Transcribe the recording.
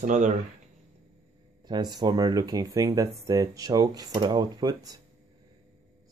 Another transformer looking thing, that's the choke for the output.